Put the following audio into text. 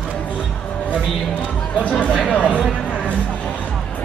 เรามีก็ช่อดอกไม้ก่อน ด้วยนะคะ